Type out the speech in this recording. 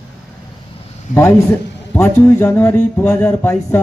5ই জানুয়ারি 2022 সাল।